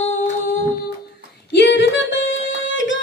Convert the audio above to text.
Yername.